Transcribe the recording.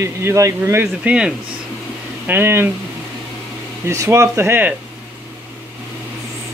You like remove the pins and then you swap the hat.